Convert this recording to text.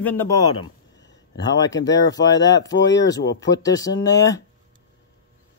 In the bottom. And how I can verify that for you is we'll put this in there.